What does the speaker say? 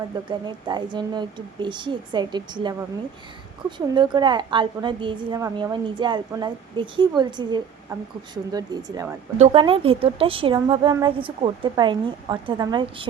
দোকানে, তাই জন্য একটু বেশি এক্সাইটেড ছিলাম আমি। খুব সুন্দর করে আলপনা দিয়েছিলাম। আমি আমার নিজে আলপনা দেখেই বলছি যে আমি খুব সুন্দর দিয়েছিলাম আলপনা। দোকানের ভেতরটা সেরমভাবে আমরা কিছু করতে পারিনি, অর্থাৎ আমরা।